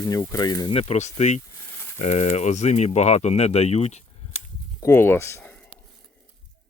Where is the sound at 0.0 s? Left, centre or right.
Left.